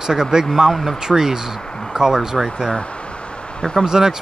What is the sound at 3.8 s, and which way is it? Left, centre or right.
Speech, centre.